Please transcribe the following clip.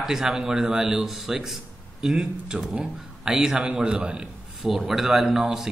Is having what is the value? 6 into I is having what is the value? 4. What is the value now?